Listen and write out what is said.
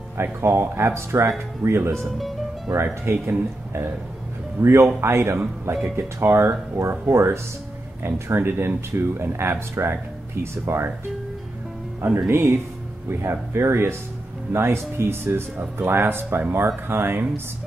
I call abstract realism, where I've taken a real item like a guitar or a horse and turned it into an abstract piece of art. Underneath, we have various nice pieces of glass by Mark Himes.